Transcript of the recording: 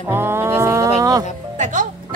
อ๋อ มันจะใส่เข้าไปอย่างนี้ครับ แต่ก็